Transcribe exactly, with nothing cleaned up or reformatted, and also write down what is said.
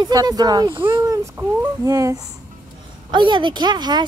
Cut Isn't this what we grass. Grew in school? Yes. Oh yeah, the cat has.